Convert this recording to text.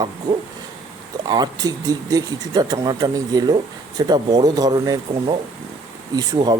ভাগ্য। তো আর্থিক দিক দিয়ে কিছুটা টানাটানি গেলেও সেটা বড় ধরনের কোনো ইস্যু হবে।